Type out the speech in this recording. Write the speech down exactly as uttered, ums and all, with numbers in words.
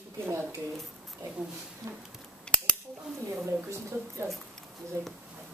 Ook in melk kun je kijken. Het valt aan te leren blijven. Dus dat, ja, dat is ik.